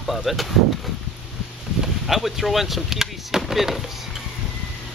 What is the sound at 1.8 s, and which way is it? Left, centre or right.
Speech, centre.